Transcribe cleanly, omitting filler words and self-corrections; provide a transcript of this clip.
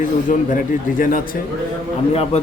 ওজন, varieties design আছে। আমি আবার।